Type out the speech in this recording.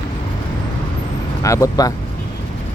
Abot pa.